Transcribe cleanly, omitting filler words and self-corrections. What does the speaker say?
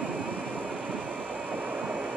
(no speech)